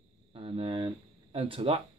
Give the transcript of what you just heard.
And then enter that.